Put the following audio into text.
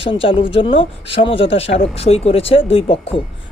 চালুর জন্য সমঝোতা স্মারক সই করেছে দুই পক্ষ।